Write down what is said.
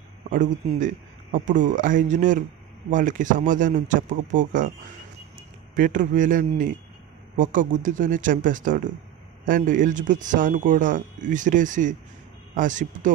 అడుగుతుంది. అప్పుడు ఆ ఇంజనీర్ వాళ్ళకి సమాధానం చెప్పకపోగా పీటర్ వేలాన్ని ఒక్క గుద్దుతోనే చంపేస్తాడు. అండ్ ఎలిజబెత్ సాను కూడా విసిరేసి ఆ షిప్తో.